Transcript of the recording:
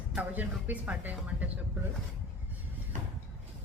1000 rupees పడ్డాయన్నమాట చెప్పులు.